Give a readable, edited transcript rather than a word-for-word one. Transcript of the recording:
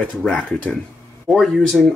With Rakuten. Or using